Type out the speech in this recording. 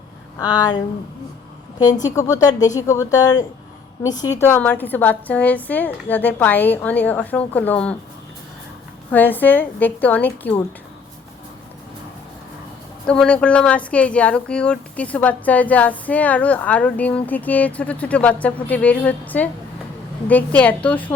আর fancy কবুতর, দেশি কবুতর মিশ্রিত আমার কিছু বাচ্চা হয়েছে, যাদের পায়ে অনেক অসংখ্য লোম হয়েছে, দেখতে অনেক কিউট। তো মনে করলাম আজকে এই যে আরও কিউট কিছু বাচ্চা যে আছে, আরও ডিম থেকে ছোট ছোট বাচ্চা ফুটে বের হচ্ছে, দেখতে এত।